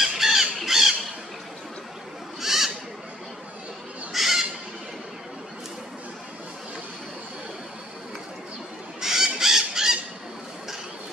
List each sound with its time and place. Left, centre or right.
0.0 s squawk: centre
2.4 s owl: centre
4.1 s bird: centre
9.0 s crow: centre
9.4 s a sound: centre